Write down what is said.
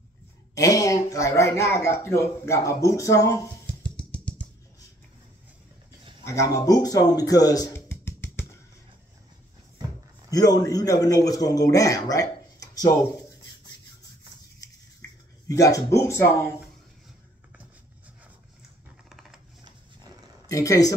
And like right now, I got my boots on. I got my boots on because you never know what's going to go down, right? So you got your boots on in case